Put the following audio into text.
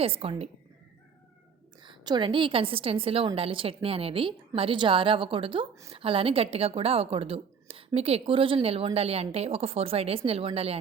చేసుకోండి. చూడండి, ఈ కన్సిస్టెన్సీలో ఉండాలి చట్నీ అనేది. మరి జారు అవ్వకూడదు, అలానే గట్టిగా కూడా అవ్వకూడదు. మీకు ఎక్కువ రోజులు నిల్వ ఉండాలి అంటే, ఒక 4-5 డేస్ నిల్వ ఉండాలి.